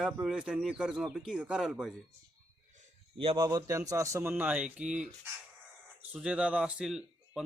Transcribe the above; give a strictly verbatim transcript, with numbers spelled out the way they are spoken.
वेळेस त्यांनी कर्जमाफी की करायला पाहिजे. याबाबत त्यांचं असं म्हणणं आहे की सुजयदादा असतील.